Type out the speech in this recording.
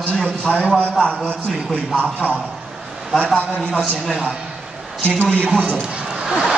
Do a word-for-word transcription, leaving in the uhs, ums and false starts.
只有台湾大哥最会拉票了。来，大哥您到前面来，请注意裤子。